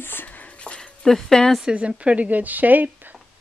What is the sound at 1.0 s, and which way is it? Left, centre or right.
Speech, centre.